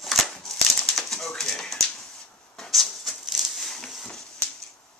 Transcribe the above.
Okay.